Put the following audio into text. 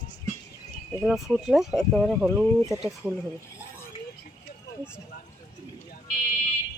এগুলো ফুটলে একেবারে হলুদ একটা ফুল হবে, ঠিক আছে?